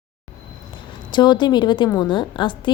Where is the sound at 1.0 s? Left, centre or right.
Centre.